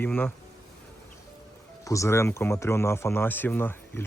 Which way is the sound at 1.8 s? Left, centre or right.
Centre.